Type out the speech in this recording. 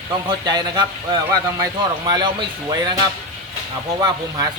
ต้องเข้าใจนะครับว่าทำไมทอดออกมาแล้วไม่สวยนะครับเพราะว่าผมหา